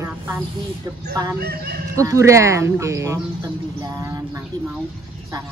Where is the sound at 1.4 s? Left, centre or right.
Right.